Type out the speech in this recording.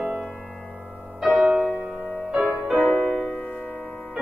(no speech)